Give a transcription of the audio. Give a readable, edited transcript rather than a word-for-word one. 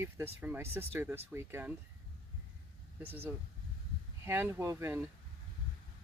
This from my sister this weekend. This is a hand-woven